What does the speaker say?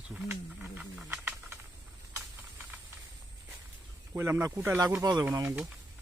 কইলাম না কুটায় লাগুর পাওয়া যাবো না আমাকে।